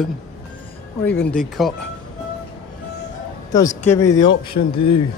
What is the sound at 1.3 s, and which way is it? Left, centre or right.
Speech, centre.